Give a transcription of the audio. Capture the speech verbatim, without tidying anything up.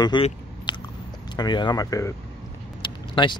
I mean, yeah, not my favorite. Nice.